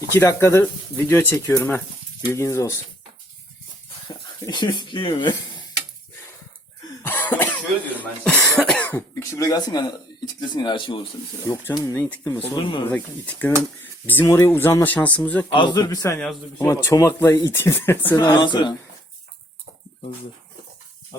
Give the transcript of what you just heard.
2 dakikadır video çekiyorum ha. Bilginiz olsun. İyi mi? Yok, şöyle diyorum ben size. Bir kişi buraya gelsin yani itiklesin yani her şey olursa mesela. Yok canım, ne itiklemesi oğlum? Olur mu? Burada itikleme, bizim oraya uzanma şansımız yok ki. Az dur bir saniye, az dur bir şey Ama bak. çomakla itilirsen ayrı Ondan sonra. Az dur.